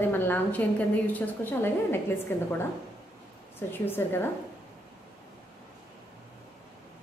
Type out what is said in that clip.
మన long chain కింద use చేసుకోవచ్చు, అలాగే నెక్లెస్ కింద కూడా. సో చూసారు కదా.